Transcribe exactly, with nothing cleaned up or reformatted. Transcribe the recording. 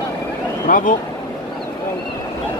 Bravo.